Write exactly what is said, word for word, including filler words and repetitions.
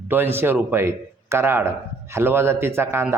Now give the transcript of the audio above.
दोनशे रुपये. कराड हलवा जातीचा कांदा.